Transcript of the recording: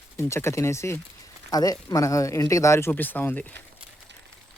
ఇంచక్క తినేసి అదే మన ఇంటికి దారి చూపిస్తూ ఉంది.